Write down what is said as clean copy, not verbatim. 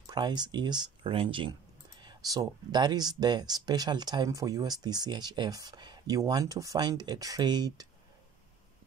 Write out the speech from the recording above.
Price is ranging. So that is the special time for USDCHF. You want to find a trade.